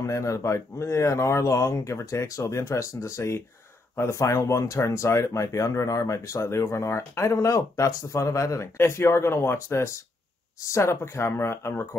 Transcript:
In at about an hour long, give or take, so it'll be interesting to see how the final one turns out. It might be under an hour, it might be slightly over an hour. I don't know. That's the fun of editing. If you are going to watch this, set up a camera and record.